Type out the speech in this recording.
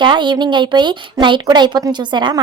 Evening అయిపోయి night కూడా అయిపోతుంది చూసారా.